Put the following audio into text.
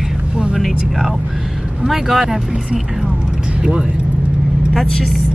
We will need to go. Oh my god, that freaks me out. Why? That's just.